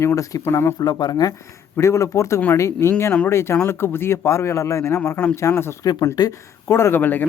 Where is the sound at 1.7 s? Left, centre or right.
Left.